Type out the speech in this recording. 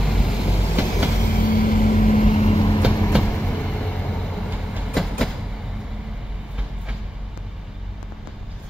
(no speech)